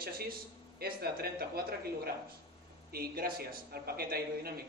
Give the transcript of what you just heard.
Xassís és de 34 kg i, gràcies al paquet aerodinàmic.